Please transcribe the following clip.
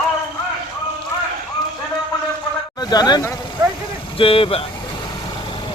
জানেন যে।